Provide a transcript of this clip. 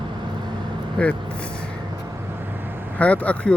Evet. Hayat akıyor.